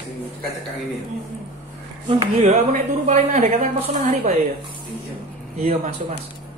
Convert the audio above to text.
Cekak-cekak ini ya. Oh, iya, aku nek turu paling ada kata pas seneng hari, Pak, ya. Iya. Iya, masuk, Mas.